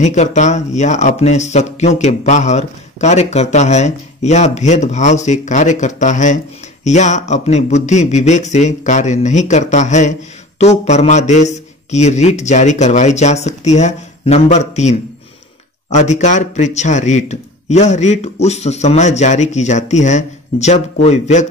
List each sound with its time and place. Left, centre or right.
0.0 s speech: left